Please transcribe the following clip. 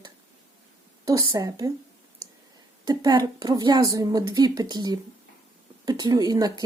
До себе. Тепер пров'язуємо дві петлі, петлю і накид.